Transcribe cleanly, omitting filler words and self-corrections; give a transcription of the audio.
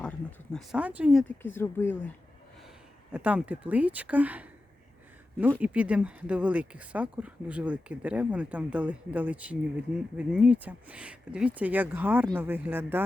Гарно тут насадження такі зробили. Там тепличка. Ну і підемо до великих сакур, дуже великих дерев, вони там вдалечині видніються. Подивіться, як гарно виглядає.